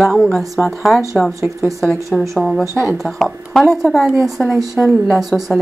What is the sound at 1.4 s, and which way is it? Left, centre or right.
Speech, right.